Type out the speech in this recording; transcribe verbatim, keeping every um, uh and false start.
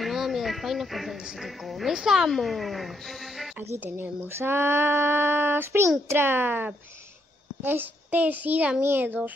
No da miedo de Five Nights at Freddy's, así que comenzamos. Aquí tenemos a Springtrap. Este sí da miedo.